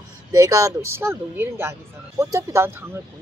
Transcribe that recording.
내가 시간을 녹이는 게 아니잖아. 어차피 난 장을 보는.